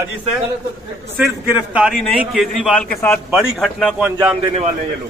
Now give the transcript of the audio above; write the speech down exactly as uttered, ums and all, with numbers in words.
साजिश है, सिर्फ गिरफ्तारी नहीं, केजरीवाल के साथ बड़ी घटना को अंजाम देने वाले हैं ये लोग।